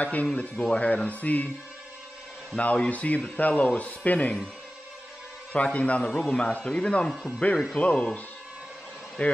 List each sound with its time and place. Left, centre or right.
0.0 s speech: left
0.3 s speech: left
2.5 s speech: left
5.5 s speech: left
9.2 s speech: left